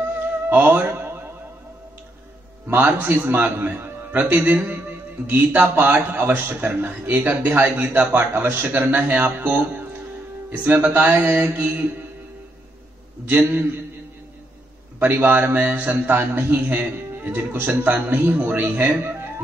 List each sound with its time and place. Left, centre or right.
0.5 s a man's voice: right
0.9 s a sound: right
2.7 s a man's voice: right
4.1 s a man's voice: right
13.2 s a man's voice: right
15.0 s a man's voice: right
17.7 s a man's voice: right